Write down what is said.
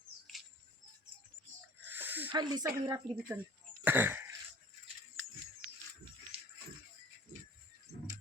खाल्ली सगळी रात्री बिकन.